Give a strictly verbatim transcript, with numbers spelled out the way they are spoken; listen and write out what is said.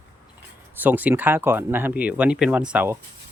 ส่งสินค้าก่อนนะครับพี่วันนี้เป็นวันเสาร์